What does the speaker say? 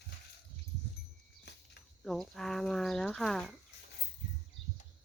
หลวงตามาแล้วค่ะ